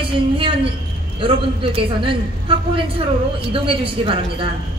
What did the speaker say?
계신 회원 여러분들께서는 확보된 차로로 이동해 주시기 바랍니다.